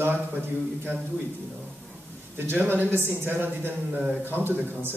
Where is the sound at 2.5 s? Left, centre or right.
Right.